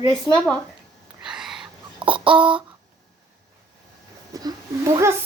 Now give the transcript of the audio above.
Resme bak. Aa. Burası.